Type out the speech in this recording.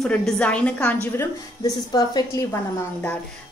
For a designer Kanjivaram, this is perfectly one among that.